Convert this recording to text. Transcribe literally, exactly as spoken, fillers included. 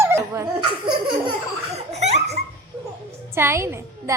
ચાઈ ને.